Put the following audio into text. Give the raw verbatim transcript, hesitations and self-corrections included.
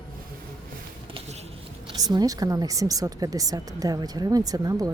Знижка на них сімсот п'ятдесят дев'ять гривень, ціна була.